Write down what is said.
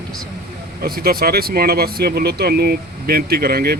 اسیں تاں سارے سمانا واسیاں ولوں تہانوں بینتی کراں گے۔